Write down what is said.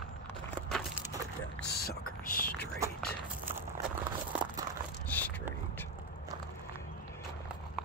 Get that sucker straight. Straight.